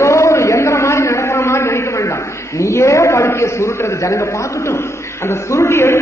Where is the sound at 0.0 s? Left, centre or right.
Left.